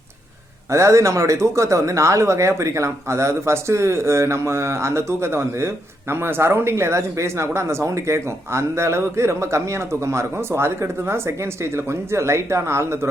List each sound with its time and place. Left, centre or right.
0.7 s speech: right